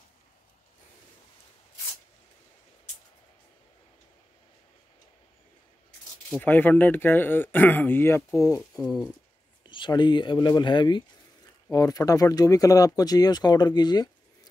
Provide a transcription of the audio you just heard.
तो 500 का ये आपको साड़ी अवेलेबल है अभी। और फटाफट जो भी कलर आपको चाहिए उसका ऑर्डर कीजिए।